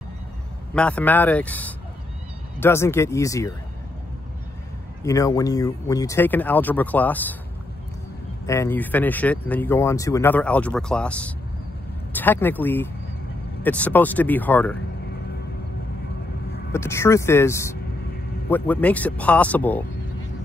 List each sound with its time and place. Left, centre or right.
0.7 s speech: centre
5.0 s speech: centre
8.5 s speech: centre
16.7 s speech: centre